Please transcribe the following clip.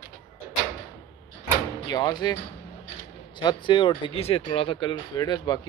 यहाँ से छत से और डिग्गी से थोड़ा सा कलर फेड है, बाकी।